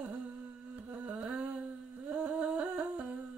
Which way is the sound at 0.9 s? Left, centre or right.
Right.